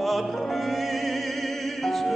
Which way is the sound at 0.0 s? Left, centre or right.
Centre.